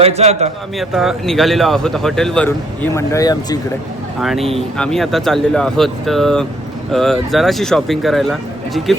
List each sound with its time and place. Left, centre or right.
0.0 s a man's voice: centre
0.8 s speech: centre
4.2 s speech: centre